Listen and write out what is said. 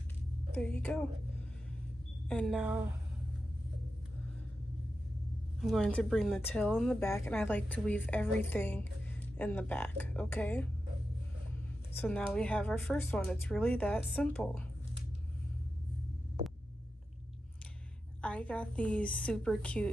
There you go. And now I'm going to bring the tail in the back, and I like to weave everything in the back, okay? So now we have our first one. It's really that simple. I got these super cute